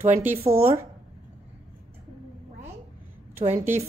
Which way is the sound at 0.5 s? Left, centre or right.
Centre.